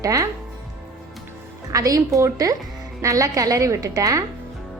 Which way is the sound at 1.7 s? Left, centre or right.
Right.